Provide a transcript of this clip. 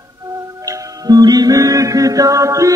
振り向く時。